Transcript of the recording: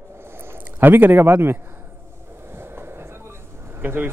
अभी करेगा बाद में। कैसे?